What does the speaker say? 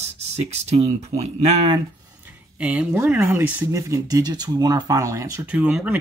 16.9. And we're going to know how many significant digits we want our final answer to, and we're going to